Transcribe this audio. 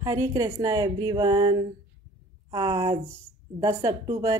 हरे Krishna everyone. आज 10 अक्टूबर।